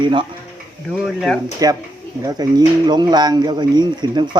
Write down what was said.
เนาะ ดูแล้ว ปืนแก๊ป เดี๋ยวก็ยิงลงล่าง เดี๋ยวก็ยิงขึ้นทางฟ้า